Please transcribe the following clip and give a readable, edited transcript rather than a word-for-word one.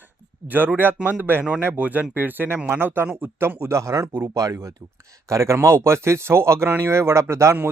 જરૂરિયાતમંદ બહેનોને ભોજન પીરસીને માનવતાનું ઉત્તમ ઉદાહરણ પૂરું પાડ્યું હતું. કાર્યક્રમમાં ઉપસ્થિત સૌ અગ્રણીઓએ વડાપ્રધાન.